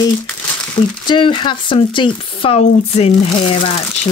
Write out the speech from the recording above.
We do have some deep folds in here actually.